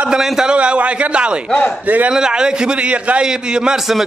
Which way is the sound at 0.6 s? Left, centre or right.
Right.